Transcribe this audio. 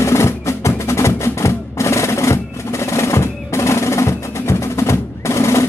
(no speech)